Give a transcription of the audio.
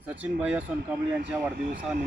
सचिन भैया सोनकांबळे यांच्या वाढदिवसानिमित्त.